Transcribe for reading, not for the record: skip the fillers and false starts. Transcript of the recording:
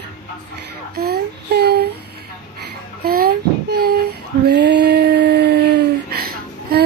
Apa? Apa? Wah.